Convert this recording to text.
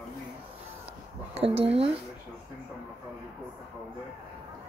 קדימה.